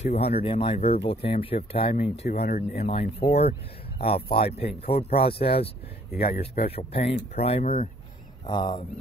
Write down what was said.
200 inline variable camshaft timing, 200 inline 4, 5 paint coat process. You got your special paint, primer,